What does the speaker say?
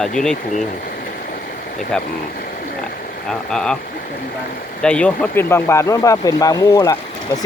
อยู่ในถุงนะครับ เอา ได้อยู่ มันเป็นบางบาท มันว่าเป็นบางหมู่ละ